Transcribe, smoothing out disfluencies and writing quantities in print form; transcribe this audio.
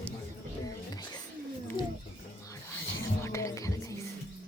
Photo എടുക്കുകയാണ് guys.